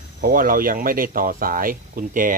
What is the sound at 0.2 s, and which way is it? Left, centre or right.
Speech, right.